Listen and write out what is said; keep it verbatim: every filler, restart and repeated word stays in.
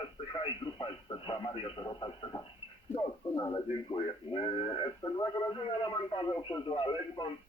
S P H i grupa S P dwa Maria Dorota S P dwa. Doskonale, dziękuję. S P dwa Grażyna, Roman Paweł przez dwa Lech.